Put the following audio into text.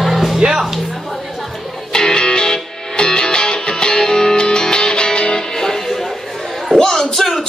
Yeah. 1, 2,